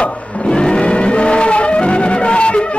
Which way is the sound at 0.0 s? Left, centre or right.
Left.